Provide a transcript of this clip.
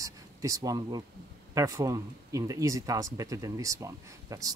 This one will perform in the easy task better than this one. That's